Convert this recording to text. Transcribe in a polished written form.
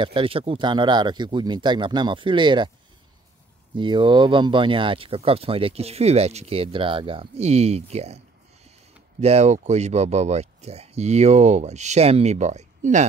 Érted, és akkor utána rárakjuk úgy, mint tegnap, nem a fülére. Jó van, banyácska, kapsz majd egy kis füvecskét, drágám. Igen. De okos baba vagy te. Jó van, semmi baj. Nem.